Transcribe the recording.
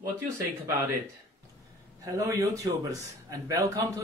What do you think about it? Hello YouTubers and welcome to